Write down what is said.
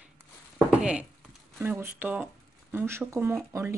Que me gustó mucho como olía.